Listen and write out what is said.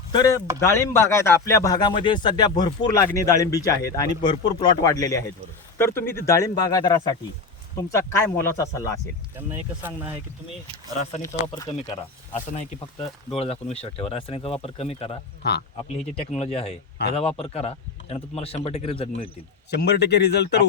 तर डाळिंब बागायत आपल्या भागामध्ये सध्या भरपूर लागणी डाळिंबीची आहेत आणि भरपूर प्लॉट वाढलेले आहेत. तर तुम्ही ते डाळिंब बागायतदारासाठी तुमचा काय मोलाचा सल्ला असेल? त्यांना एकच सांगणं आहे की तुम्ही रासायनिकचा वापर कमी करा. असं नाही की फक्त डोळे झाकून विश्वास ठेवा. रासायनिकचा वापर कमी करा. आपली ही जी टेक्नॉलॉजी आहे त्याचा वापर करा, त्यानंतर तुम्हाला 100% रिझल्ट मिळतील. 100% रिझल्ट तर.